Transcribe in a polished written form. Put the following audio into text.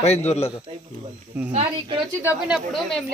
పైన దూరలేదు. సార్, ఇక్కడ వచ్చి దొబ్బినప్పుడు మేము.